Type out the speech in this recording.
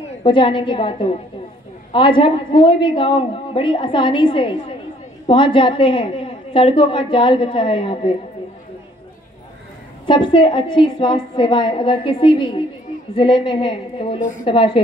पहुंचाने की बात हो, आज हम कोई भी गांव बड़ी आसानी से पहुंच जाते हैं। सड़कों का जाल बिछा है यहाँ पे। सबसे अच्छी स्वास्थ्य सेवाएं अगर किसी भी जिले में है तो वो लोकसभा क्षेत्र।